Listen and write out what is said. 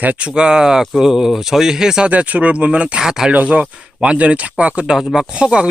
대추가 그 저희 회사 대추를 보면은 다 달려서 완전히 착과가 끝나서 막 커가고.